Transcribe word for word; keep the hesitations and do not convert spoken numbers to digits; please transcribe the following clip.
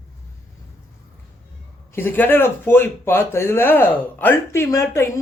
இதுக்கிடையில போய் பார்த்த இதில் அல்டிமேட்டாக.